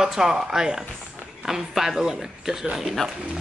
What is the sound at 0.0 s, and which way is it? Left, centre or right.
Speech, centre.